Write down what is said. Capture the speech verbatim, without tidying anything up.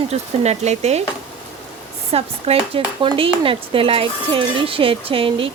చూస్తున్నట్లయితే సబ్స్క్రైబ్ చేసుకోండి, నచ్చితే లైక్ చేయండి, షేర్ చేయండి.